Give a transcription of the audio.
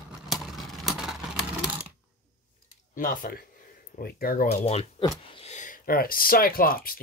Nothing. Wait, Gargoyle 1. Alright, Cyclops,